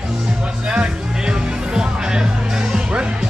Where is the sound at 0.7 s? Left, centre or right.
Centre.